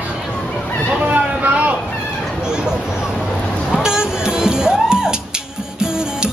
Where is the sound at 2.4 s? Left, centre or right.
Centre.